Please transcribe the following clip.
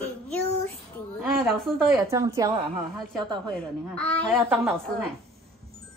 哎，老师都有这样教啊哈，他教到会了，你看他要当老师呢。